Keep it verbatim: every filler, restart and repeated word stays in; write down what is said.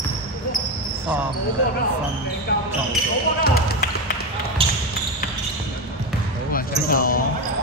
三兩分鐘。好啊，清楚。